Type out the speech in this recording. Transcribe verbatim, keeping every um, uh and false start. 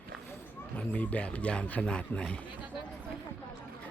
มันมีแบบอย่างขนาดไหน